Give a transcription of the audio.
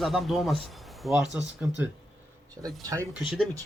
Adam doğmasın. Doğarsa sıkıntı. Şöyle çayım köşede mi ki?